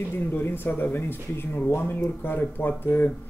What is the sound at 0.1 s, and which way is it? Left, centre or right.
Speech, left.